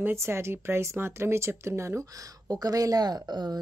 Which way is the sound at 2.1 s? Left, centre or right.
Right.